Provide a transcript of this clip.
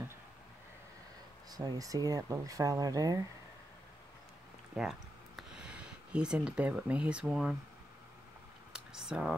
So you see that little fella there? Yeah. He's in the bed with me. He's warm. So.